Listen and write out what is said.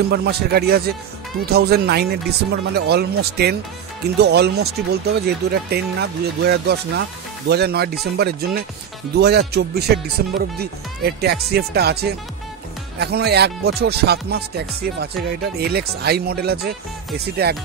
December মাসের গাড়ি আছে, 2009-এর ডিসেম্বর, মানে অলমোস্ট 10, কিন্তু অলমোস্টই বলতে হবে যেহেতু এটা 10 না, 2010 না, 2009 ডিসেম্বর, এর জন্যে 2024-এর ডিসেম্বর অবধি এর ট্যাক্সি এফটা আছে। এখনও 1 বছর 7 মাস ট্যাক্সি এফ আছে গাড়িটার। LXI model আছে, এসিটা একদম।